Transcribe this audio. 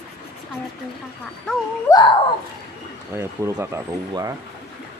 Kayak burung kakak tua. Kayak burung kakak tua.